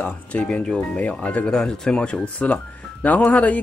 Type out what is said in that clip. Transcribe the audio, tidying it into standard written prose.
啊，这边就没有啊，这个当然是吹毛求疵了。然后它的一。